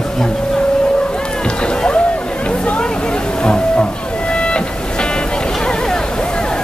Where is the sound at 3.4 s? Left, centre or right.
Left.